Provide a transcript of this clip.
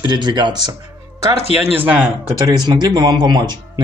передвигаться. Карт я не знаю, которые смогли бы вам помочь. Но